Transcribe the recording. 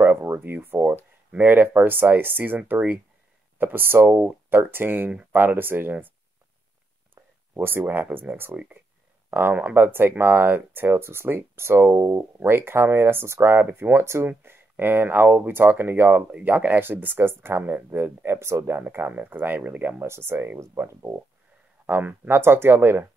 Of a review for Married at First Sight, Season 3, Episode 13, Final Decisions. We'll see what happens next week. I'm about to take my tail to sleep. So rate, comment, and subscribe if you want to. And I will be talking to y'all. Y'all can actually discuss the episode down in the comments, because I ain't really got much to say. It was a bunch of bull. And I'll talk to y'all later.